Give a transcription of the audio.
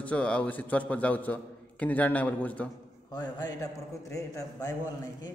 ଆଉ ସେ ଚର୍ଚ୍ଚ ଫର୍ଚ୍ଚ ଯାଉଛ, କିନ୍ତୁ ଜାଣିନାହିଁ ବୋଲି କହୁଛ ତ। ହଏ ଭାଇ, ଏଇଟା ପ୍ରକୃତରେ ଏଇଟା ବାଇବଲ ନାଇଁ କି।